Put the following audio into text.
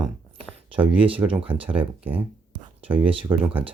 저 위의 식을 좀 관찰해 볼게. 저 위의 식을 좀 관찰.